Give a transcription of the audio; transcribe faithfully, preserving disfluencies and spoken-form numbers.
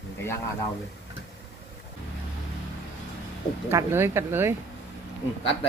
ไก่ย่างห้าดาวเลย กัดเลยกัดเลย อืมกัดได้.